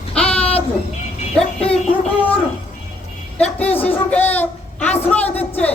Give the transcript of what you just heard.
আজ একটি কুকুর একটি শিশুকে আশ্রয় দিচ্ছে।